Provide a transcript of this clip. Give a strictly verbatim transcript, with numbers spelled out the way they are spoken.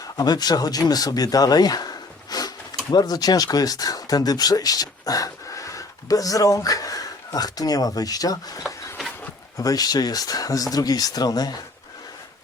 A my przechodzimy sobie dalej. Bardzo ciężko jest tędy przejść. Bez rąk. Ach, tu nie ma wejścia. Wejście jest z drugiej strony.